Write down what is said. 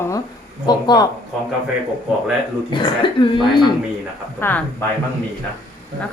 กกอก ของกาแฟกกอกและลูทินแซด by มั่งมีนะครับ ค่ะ by มั่งมีนะ นะ